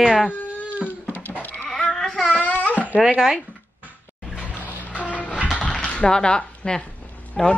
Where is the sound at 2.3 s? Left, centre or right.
Left.